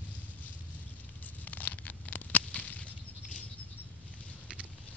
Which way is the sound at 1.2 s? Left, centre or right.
Left.